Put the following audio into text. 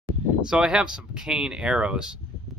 So I have some cane arrows.